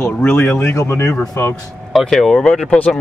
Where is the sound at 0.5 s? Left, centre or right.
Left.